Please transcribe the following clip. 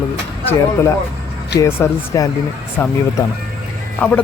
Cherthala KSRTC സ്റ്റാൻഡിന് സമീപത്താണ്. അവിടെ.